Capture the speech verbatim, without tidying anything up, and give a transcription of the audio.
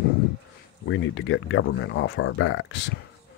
We need to get government off our backs.